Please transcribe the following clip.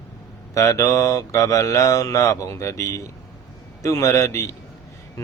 Sato kabaḷaṃ na bhuñjati. Sumarati.